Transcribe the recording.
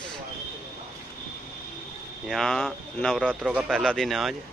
यहाँ नवरात्रों का पहला दिन है आज।